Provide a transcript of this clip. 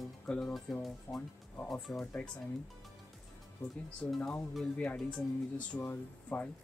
Color of your font, of your text I mean. Okay, so now we'll be adding some images to our file.